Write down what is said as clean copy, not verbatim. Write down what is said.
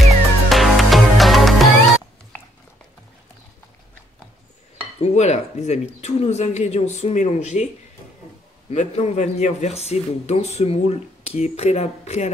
Donc voilà les amis, tous nos ingrédients sont mélangés. Maintenant on va venir verser donc dans ce moule qui est préalablement.